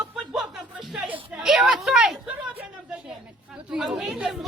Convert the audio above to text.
Господь Бог нам прощає все. І отой! Здоров'я нам дає. А ми не.